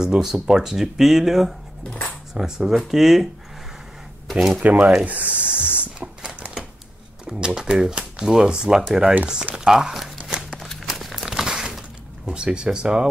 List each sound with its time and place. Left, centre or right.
0.0 s speech: centre
4.3 s speech: centre
4.6 s spray: right
7.2 s speech: centre
10.5 s a sound: centre
12.3 s speech: centre